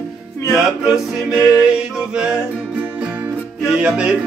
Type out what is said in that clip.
Me aproximei do velho e apertei.